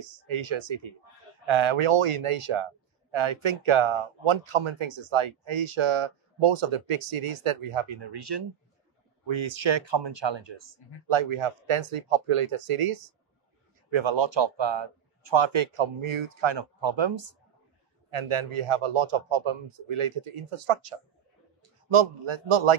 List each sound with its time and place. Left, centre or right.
0.0 s a man's voice: right
13.8 s a man's voice: right
21.8 s speech: right